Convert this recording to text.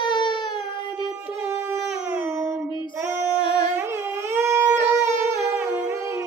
तू ना बिसारे।